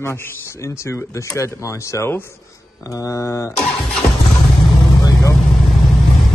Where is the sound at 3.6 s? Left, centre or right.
Centre.